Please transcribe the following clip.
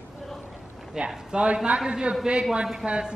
Yeah, so he's not going to do a big one because